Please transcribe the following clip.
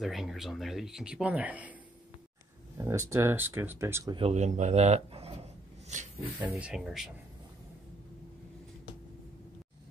There are hangers on there that you can keep on there. And this desk is basically held in by that and these hangers.